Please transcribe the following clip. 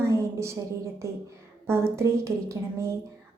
എന്റെ ശരീരത്തെ പവിത്രീകരിക്കണമേ.